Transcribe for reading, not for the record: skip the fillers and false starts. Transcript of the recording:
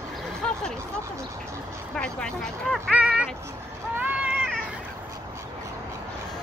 خاطري خاطري، بعد بعد بعد بعد.